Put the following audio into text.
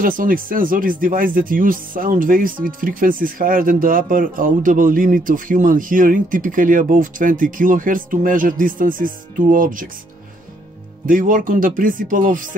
Ultrasonic sensor is device that uses sound waves with frequencies higher than the upper audible limit of human hearing, typically above 20 kHz, to measure distances to objects. They work on the principle of